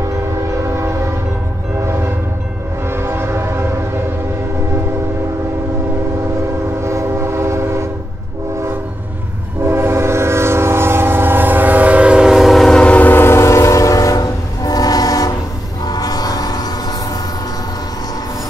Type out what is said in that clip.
(no speech)